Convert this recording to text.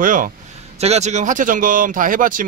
제가 지금 하체 점검 다 해봤지만.